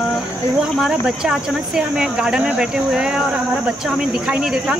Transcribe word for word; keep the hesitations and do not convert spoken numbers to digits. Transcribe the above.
वो हमारा बच्चा अचानक से हमें गार्डन में बैठे हुए हैं और हमारा बच्चा हमें दिखाई नहीं देता।